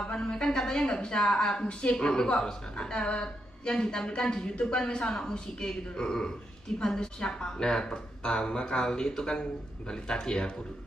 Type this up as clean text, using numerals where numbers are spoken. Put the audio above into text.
Apa namanya, kan katanya nggak bisa alat musik, tapi kok Sama sekali. Yang ditampilkan di YouTube kan misalnya musiknya gitu loh. Dibantu siapa? Nah, pertama kali itu kan balik tadi ya, aku.